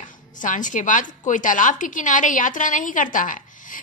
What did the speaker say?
सांझ के बाद कोई तालाब के किनारे यात्रा नहीं करता है।